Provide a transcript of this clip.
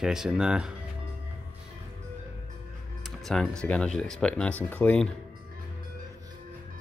Case in there. Tanks, again, as you'd expect, nice and clean.